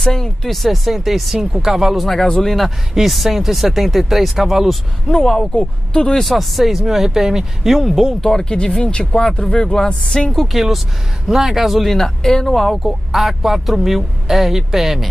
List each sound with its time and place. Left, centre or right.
0.0 s speech: centre
0.6 s speech: centre
2.4 s speech: centre
5.0 s speech: centre
6.1 s speech: centre
8.2 s speech: centre
8.5 s speech: left
10.4 s speech: centre
11.9 s speech: centre
13.1 s speech: centre